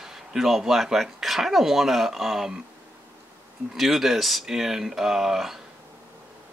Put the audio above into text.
Do it all black, but I kind of want to do this in.